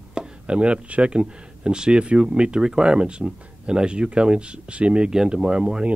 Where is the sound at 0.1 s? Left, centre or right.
Centre.